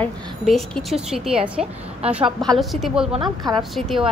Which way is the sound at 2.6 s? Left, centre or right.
Centre.